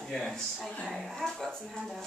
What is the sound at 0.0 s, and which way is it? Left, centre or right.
A woman's voice, centre.